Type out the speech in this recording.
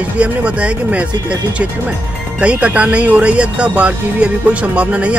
SDM ने बताया कि महसी तहसील क्षेत्र में कहीं कटान नहीं हो रही है तथा बाढ़ की भी अभी कोई संभावना नहीं है।